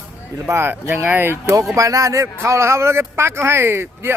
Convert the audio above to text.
อิลบ้ายังไงโจกเข้าไปหน้านี้เข้าแล้วครับแล้วก็ปักก็ให้เดีย